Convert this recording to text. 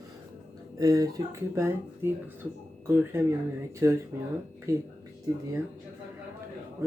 Çünkü ben dil konuşamıyorum yani çalışmıyor. Pil bitti diye.